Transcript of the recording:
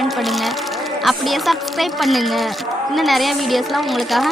பண்ணுங்கள், அப்படியே சப்ஸ்கிரைப் பண்ணுங்கள். இன்னும் நிறையா வீடியோஸ்லாம் உங்களுக்காக.